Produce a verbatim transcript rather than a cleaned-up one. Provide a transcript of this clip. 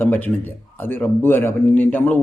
പറ്റണില്ല. അത് റബ്ബ് വരാം. അപ്പം നിന്റെ നമ്മൾ.